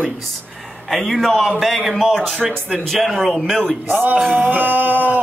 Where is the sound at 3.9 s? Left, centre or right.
Right.